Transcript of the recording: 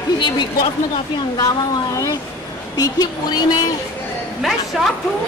जी, big boss में काफी हंगामा हुआ है, तीखी पूरी ने। मैं शॉक्ड हूँ।